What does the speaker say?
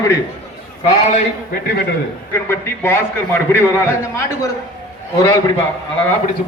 காலை வெற்றி பெற்றது. பட்டி பாஸ்கர் மாடு பிடி. ஒரு ஆள் இந்த மாட்டுக்கு ஒரு ஆள் பிடிப்பா, அழகா பிடிச்சு.